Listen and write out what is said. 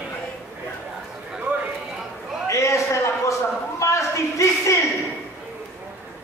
Esta es la cosa más difícil.